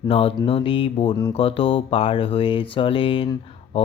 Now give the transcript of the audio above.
নদ নদী বন কত পার হয়ে চলেন।